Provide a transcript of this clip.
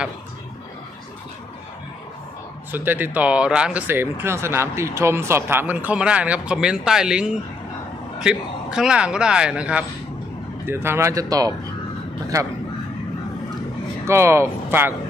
สนใจติดต่อร้านเกษมเครื่องสนามติชมสอบถามกันเข้ามาได้นะครับ คอมเมนต์ใต้ลิงก์ คลิปข้างล่างก็ได้นะครับ เดี๋ยวทางร้านจะตอบ นะครับ ก็ฝาก